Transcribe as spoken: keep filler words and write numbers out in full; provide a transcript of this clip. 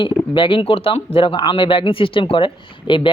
Bagging করতাম, যেরকম আমে ব্যাগিং সিস্টেম করে এই।